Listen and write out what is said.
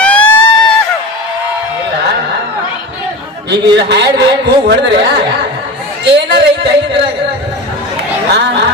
ಇಲ್ಲ, ಈಗ ಇದು ಹಾಡ್ರಿ, ಕೂಗ್ ಹೊಡೆದ್ರೆ ಏನಾರ ಐತೆ ಇದ್ರಾಗ? ಆ?